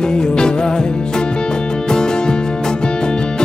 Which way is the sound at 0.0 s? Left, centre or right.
Centre.